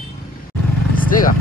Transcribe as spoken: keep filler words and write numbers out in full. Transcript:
दिसतंय का?